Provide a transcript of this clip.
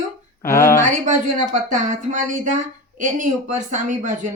હવે મારી બાજુના પત્તા હાથમાં લીધા, એની ઉપર સામી બાજુના.